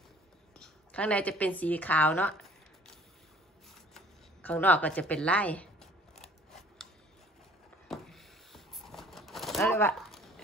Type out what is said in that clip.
ข้างในจะเป็นสีขาวเนาะ ข้างนอกก็จะเป็นลาย แล้วว่า